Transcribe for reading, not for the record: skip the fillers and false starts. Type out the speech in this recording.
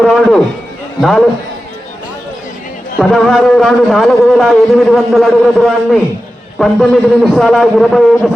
Round 16వ round 4800 అడుగుల దూరాన్ని 19 నిమిషాల 25.